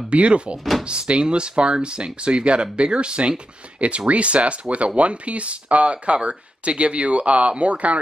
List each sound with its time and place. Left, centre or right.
0.1 s speech: right